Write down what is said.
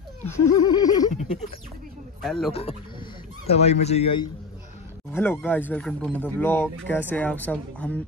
Hello. तबाही मची गई। Hello guys, welcome to another vlog. कैसे हैं आप सब? हम।